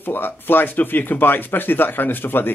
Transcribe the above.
fly stuff you can buy, especially that kind of stuff like the